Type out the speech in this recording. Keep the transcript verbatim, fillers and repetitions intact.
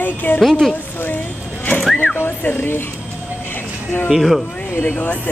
Ay, qué Vente. Hermoso es. Mira cómo se ríe. Hijo. Mira cómo se